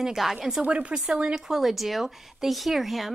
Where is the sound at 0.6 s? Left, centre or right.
Right.